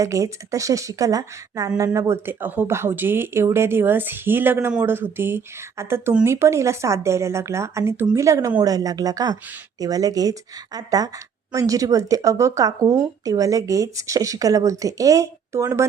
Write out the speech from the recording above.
लगेच आता शशिकला नानांना बोलते, अहो भाऊजी, एवढ्या दिवस ही लग्न मोडत होती, आता तुम्ही पण हिला साथ द्यायला लागला आणि तुम्ही लग्न मोडायला लागला का? तेव्हा लगेच आता मंजिरी बोलते, अगं काकू. तेव्हा लगेच शशिकला बोलते, ए तोंड बंद.